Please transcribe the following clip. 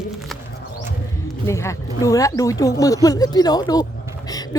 นี่ค่ะ ดูละดูจูงมือมันเลยพี่น้องดู